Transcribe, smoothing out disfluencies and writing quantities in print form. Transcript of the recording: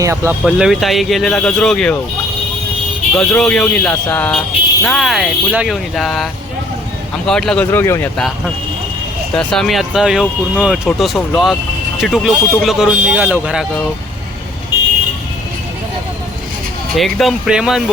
आपला पल्लवी ताई गेलेला गजरो घेऊ, गजरो घेऊन इला असा नाही, फुला घेऊन इला. आमका वाटला गजरो घेऊन येता. तसा मी आता ह्यो पूर्ण छोटोसो व्लॉग चिटुकलो फुटुकलो करून निघालो घराक. एकदम प्रेमान.